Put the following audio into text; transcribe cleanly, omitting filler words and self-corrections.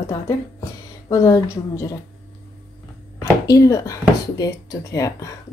Patate, vado ad aggiungere il sughetto che è.